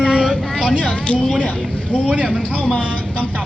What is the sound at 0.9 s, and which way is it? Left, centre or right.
Speech, left.